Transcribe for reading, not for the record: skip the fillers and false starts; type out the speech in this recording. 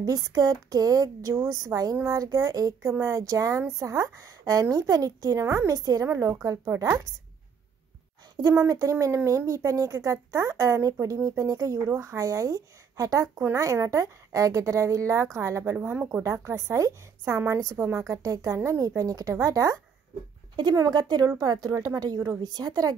Biscuit, cake, juice, වයින් වර්ග, ඒකම jam සහ මී පැණිත් තියෙනවා. මේ සේරම ලෝකල් ප්‍රොඩක්ට්ස්. ඉතින් මම මෙතනින් මෙන්න මේ මී පැණි එක ගත්තා. මේ පොඩි මී පැණි එක යූරෝ 6.60ක් වුණා. ඒ වුණාට ගෙදර ඇවිල්ලා කාලා බලුවාම ගොඩක් රසයි. සාමාන්‍ය සුපර් මාකට් එකක ගන්න මී පැණි එකට වඩා. ඉතින් මම ගත්තේ එළවලු පළතුරු වලට මට යූරෝ 24ක්.